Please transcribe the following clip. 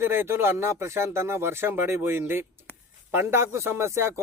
రైతులు అన్న ప్రశాంత్ అన్న వర్షం పడిపోయింది, పంటాకు సమస్య.